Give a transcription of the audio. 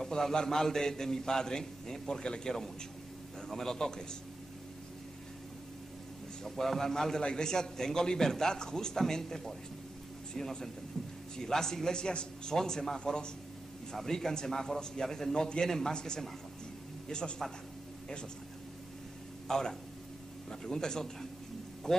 Yo puedo hablar mal de mi padre, porque le quiero mucho, pero no me lo toques. Yo puedo hablar mal de la iglesia, tengo libertad justamente por esto. Así nos entendemos. Si las iglesias son semáforos y fabrican semáforos y a veces no tienen más que semáforos. Y eso es fatal, eso es fatal. Ahora, la pregunta es otra.